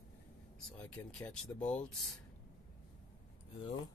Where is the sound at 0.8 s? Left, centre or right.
Centre.